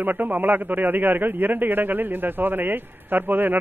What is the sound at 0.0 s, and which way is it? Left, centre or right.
Speech, right.